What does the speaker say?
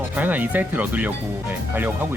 다양한 insight를 얻으려고 가려고 하고.